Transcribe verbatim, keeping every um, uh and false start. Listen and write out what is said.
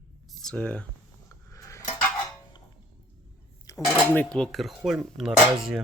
Це виробник Локерхольм наразі.